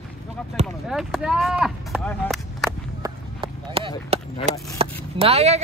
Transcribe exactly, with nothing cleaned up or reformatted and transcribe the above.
よかった今ので。よっしゃー。はいはい。長い。長い。